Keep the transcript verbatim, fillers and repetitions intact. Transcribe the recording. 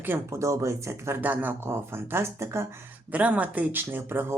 Яким подобається тверда наукова фантастика, драматичний пригодницький.